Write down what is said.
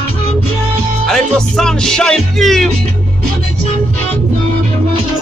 Anaitwa Sunshine Eve.